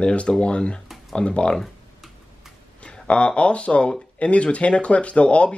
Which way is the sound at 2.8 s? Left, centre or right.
Left.